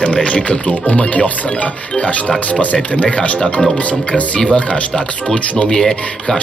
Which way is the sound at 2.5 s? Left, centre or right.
Left.